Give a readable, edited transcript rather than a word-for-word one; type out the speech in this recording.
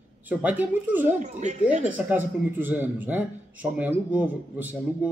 Seu pai tem muitos anos, ele teve essa casa por muitos anos, né? Sua mãe alugou, você alugou.